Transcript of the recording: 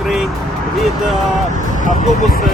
Від автобуса.